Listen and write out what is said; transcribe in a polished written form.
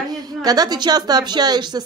Когда ты часто общаешься с